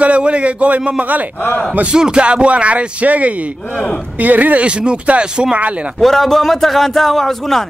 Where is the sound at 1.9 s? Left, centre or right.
Centre.